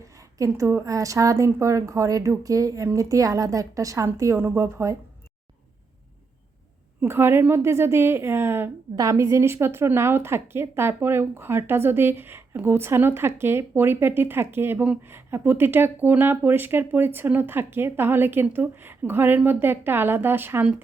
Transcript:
কিন্তু সারাদিন পর ঘরে ঢুকে এমনিতেই আলাদা একটা শান্তি অনুভব হয়। ঘরের মধ্যে যদি দামি জিনিসপত্র নাও থাকে, তারপরেও ঘরটা যদি গোছানো থাকে, পরিপাটি থাকে এবং প্রতিটা কোণা পরিষ্কার পরিচ্ছন্ন থাকে, তাহলে কিন্তু ঘরের মধ্যে একটা আলাদা শান্তি।